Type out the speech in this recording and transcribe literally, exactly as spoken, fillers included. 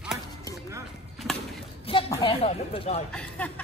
Chết mẹ rồi, núp được rồi.